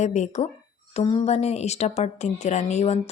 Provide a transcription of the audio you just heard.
ಬೇಕು. ತುಂಬಾ ಇಷ್ಟಪಟ್ಟು ತಿಂತೀರ ನೀವಂತೂ.